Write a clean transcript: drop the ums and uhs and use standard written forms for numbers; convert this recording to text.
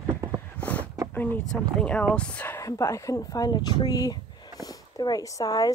I need something else, but I couldn't find a tree the right size.